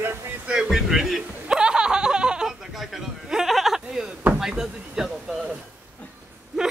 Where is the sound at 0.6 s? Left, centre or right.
Centre.